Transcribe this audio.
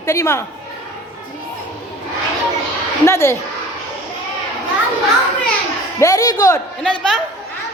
தெரியுமா? என்னது? Very good. என்னதுப்பா?